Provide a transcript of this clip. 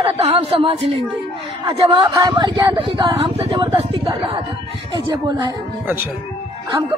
तो हम समझ लेंगे। और जब आप भाई मर गया तो हमसे जबरदस्ती कर रहा था, ऐसे बोला है। अच्छा। हमको।